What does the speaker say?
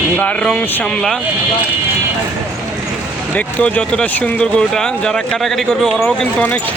গার রং শ্যামলা, দেখতেও যতটা সুন্দর গরুটা, যারা কাটাকাটি করবে ওরাও কিন্তু অনেক।